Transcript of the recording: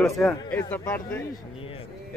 Esta parte.